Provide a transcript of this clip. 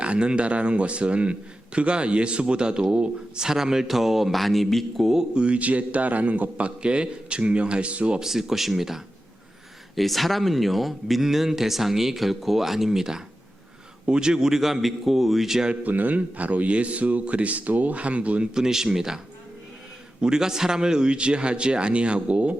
않는다라는 것은 그가 예수보다도 사람을 더 많이 믿고 의지했다라는 것밖에 증명할 수 없을 것입니다. 사람은요, 믿는 대상이 결코 아닙니다. 오직 우리가 믿고 의지할 분은 바로 예수 그리스도 한 분뿐이십니다. 우리가 사람을 의지하지 아니하고